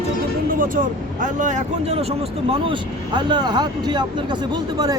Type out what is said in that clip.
14-15 বছর আল্লাহ, এখন যেন সমস্ত মানুষ আল্লাহ হাত উঠিয়ে আপনার কাছে বলতে পারে।